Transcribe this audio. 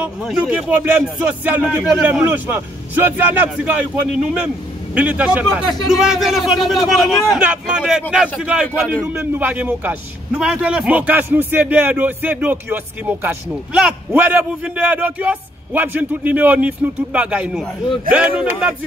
Nou gen pwoblèm sosyal, nou gen pwoblèm lojman. Jodi a n ap di Garry Conille nou menm, militan Channmas. Nou pa gen telefòn, nou menm nou pa gen moncash. N ap mande, n ap di Garry Conille nou menm nou pa gen moncash. Nou pa gen telefòn. Moncash nou se dèyè do, se do kyòs ki moncash nou. Plak. Ou wè depi w vin dèyè do kyòs, w ap jwenn tout nimewo NIF nou, tout bagay nou. Ben nou menm n ap di.